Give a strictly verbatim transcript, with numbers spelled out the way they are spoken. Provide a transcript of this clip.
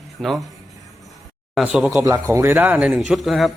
เนาะ อ่าส่วนประกอบหลักของเรดาร์ใน หนึ่ง ชุดนะครับ